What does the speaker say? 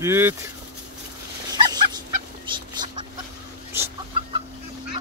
Git.